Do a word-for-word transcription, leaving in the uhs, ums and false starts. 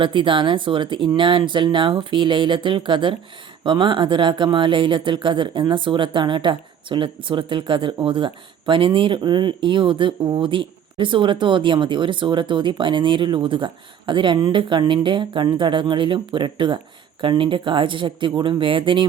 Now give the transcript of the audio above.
സൂറത്ത് ഇതാണ്. സൂറത്ത് ഇന്നാ അൻസൽനാഹു ഫീ ലൈലത്തുൽ ഖദർ വമാ അദ്റാക മാ ലൈലത്തുൽ ഖദർ എന്ന സൂറത്താണ് കേട്ടോ. സൂറത്തുൽ ഖദർ ഓതുക. പനിനീർ ഈ ഊത് ഊതി ഒരു സൂറത്ത് ഓതിയാൽ മതി. ഒരു സൂറത്ത് ഓതി പനിനീരിൽ ഊതുക. അത് രണ്ട് കണ്ണിന്റെ കൺതടങ്ങളിലും പുരട്ടുക. കണ്ണിന്റെ കാഴ്ചശക്തി കൂടും, വേദനയും.